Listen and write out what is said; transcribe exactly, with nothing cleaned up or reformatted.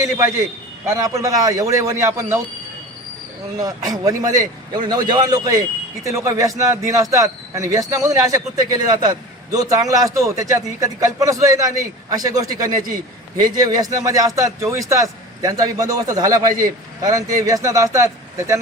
केली पाहिजे. कारण आपण बघा, एवढे वणी आपण नऊ न- वणीमध्ये एवढे नौजवान लोक आहे की ते लोक व्यसनाधीन असतात आणि व्यसनामधून असे कृत्य केले जातात. जो चांगला असतो त्याच्यात ही कधी कल्पना सुद्धा येणार नाही अशा गोष्टी करण्याची. हे जे व्यसनामध्ये असतात चोवीस तास, त्यांचा बी बंदोबस्त झाला पाहिजे, कारण ते व्यसनात असतात तर त्यांना.